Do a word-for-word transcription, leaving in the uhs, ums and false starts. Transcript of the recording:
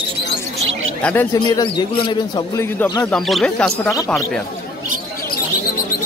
Adult, semi adult যেগুলো নেবেন সবগুলোই কিন্তু আপনার দাম পড়বে চারশো টাকা পার পেয়ার।